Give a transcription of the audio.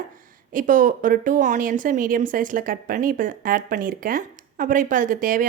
இப்போது ஒரு 2 ஆனியன்ஸை மீடியம் சைஸில் கட் பண்ணி இப்போ ஆட் பண்ணியிருக்கேன். அப்புறம் இப்போ அதுக்கு தேவையான